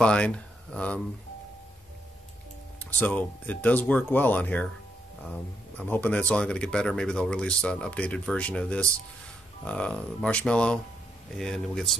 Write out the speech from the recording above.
Fine. So it does work well on here. I'm hoping that it's only going to get better. Maybe they'll release an updated version of this Marshmallow, and we'll get some